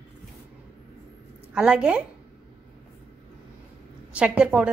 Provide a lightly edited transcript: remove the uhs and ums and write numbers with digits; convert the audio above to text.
అలాగే చక్కెర పౌడర్.